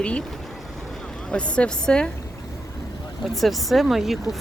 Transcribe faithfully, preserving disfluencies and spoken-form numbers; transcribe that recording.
Рік. Ось це все. Оце все мої.